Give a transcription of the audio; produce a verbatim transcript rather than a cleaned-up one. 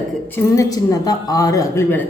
சின்ன சின்னதாக ஆறு அகல் விளக்கு.